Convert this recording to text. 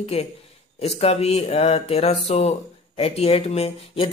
ठीक है, इसका भी 1388 में। ये।